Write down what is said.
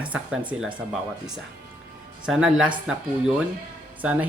Nasaktan sila sa bawat isa. Sana last na po yun. Sana.